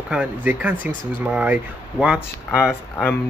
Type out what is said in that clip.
They can sync with my watch as I'm.